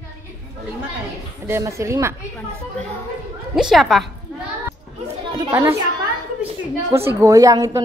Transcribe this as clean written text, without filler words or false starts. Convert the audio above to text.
Ada masih 5. Ini siapa? Aduh panas. Kursi goyang itu.